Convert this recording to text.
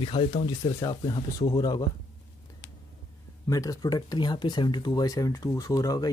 दिखा देता हूँ जिस तरह से आपको यहाँ पे शो हो रहा होगा। मैट्रेस प्रोटेक्टर यहाँ पे 72 बाई 72 शो हो रहा होगा।